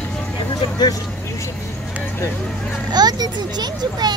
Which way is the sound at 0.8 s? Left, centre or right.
Left.